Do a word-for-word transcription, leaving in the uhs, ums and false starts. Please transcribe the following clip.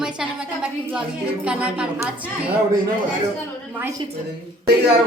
My channel, welcome back to Vlogging with Kanak. আর আজকে মা এসেছে।